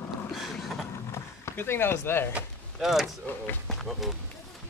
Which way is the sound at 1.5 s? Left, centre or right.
Left.